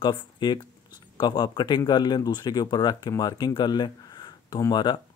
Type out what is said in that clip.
एक कफ आप कटिंग कर लें, दूसरे के ऊपर रख के मार्किंग कर लें, तो हमारा।